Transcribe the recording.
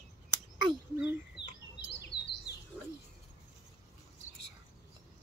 Ay, ma.